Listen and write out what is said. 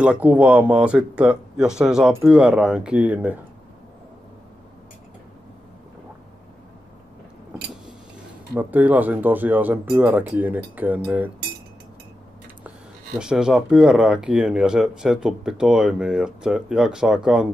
Kuvaamaan sitten, jos sen saa pyörään kiinni. Mä tilasin tosiaan sen pyöräkiinnikkeen, niin jos sen saa pyörää kiinni ja se setuppi toimii, että se jaksaa kantaa.